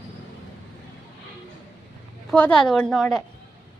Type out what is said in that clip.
போதும் அது ஒன்னோட.